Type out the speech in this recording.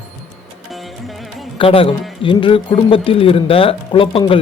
கடகம், இன்று குடும்பத்தில் இருந்த குழப்பங்கள்